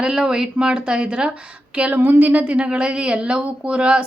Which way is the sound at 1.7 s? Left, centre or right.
Right.